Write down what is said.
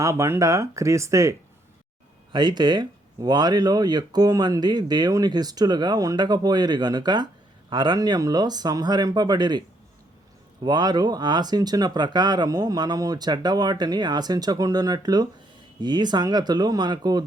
ఆ బండ క్రీస్తే. అయితే వారిలో ఎక్కువ మంది దేవునికిష్టులుగా ఉండకపోయిరి గనుక అరణ్యంలో సంహరింపబడిరి. వారు ఆశించిన ప్రకారము మనము చెడ్డవాటిని ఆశించకుండునట్లు ఈ సంగతులు మనకు.